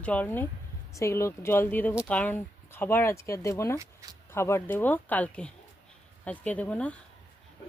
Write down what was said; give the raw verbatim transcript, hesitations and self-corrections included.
জল নেই, সেগুলো জল দিয়ে দেবো, কারণ খাবার আজকে আর দেবো না, খাবার দেবো কালকে, আজকে দেবো না।